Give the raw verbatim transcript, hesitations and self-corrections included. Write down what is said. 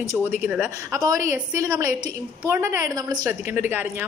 ചോദിക്കുന്നത്. അപ്പോൾ ഒരു എസ്സേയിൽ നമ്മൾ ഏറ്റവും ഇമ്പോർട്ടന്റ് ആയിട്ട് നമ്മൾ ശ്രദ്ധിക്കേണ്ട ഒരു കാര്യം ഞാൻ.